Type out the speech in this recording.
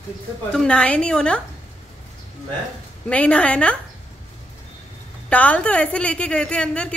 तुम नहाए नहीं हो ना? मैं नहीं नहाए ना? टाल तो ऐसे लेके गए थे अंदर।